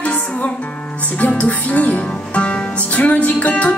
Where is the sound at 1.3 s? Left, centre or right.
Left.